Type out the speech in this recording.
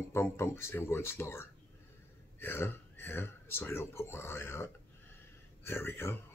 Bum, bum. See, I'm going slower. Yeah, yeah. So I don't put my eye out. There we go.